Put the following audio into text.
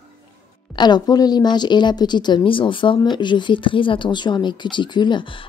Alors pour le limage et la petite mise en forme, je fais très attention à mes cuticules.